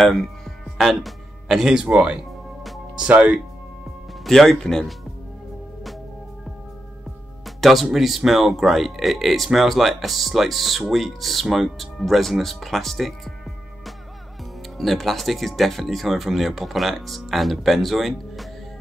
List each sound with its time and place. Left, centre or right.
0.0 s speech: centre
0.7 s music: centre
3.0 s speech: centre
4.2 s speech: centre
7.4 s speech: centre
14.8 s speech: centre